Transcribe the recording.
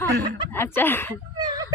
Acha.